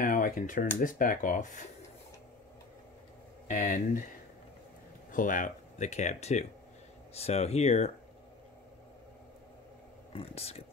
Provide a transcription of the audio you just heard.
Now I can turn this back off and pull out the cab 2. So here, let's get